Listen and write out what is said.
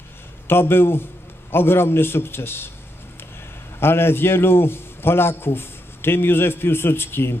To był ogromny sukces. Ale wielu Polaków, w tym Józef Piłsudski,